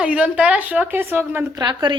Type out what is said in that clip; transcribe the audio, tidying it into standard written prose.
ಇದೊಂಥರ ಶೋಕೇಸ್ ಹೋಗಿ ನಂದು ಕ್ರಾಕರಿ.